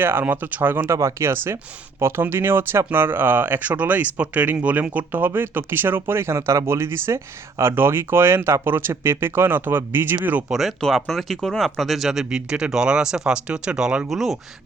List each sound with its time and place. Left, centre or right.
0.0 s speech: right
10.5 s speech: centre
14.1 s speech: centre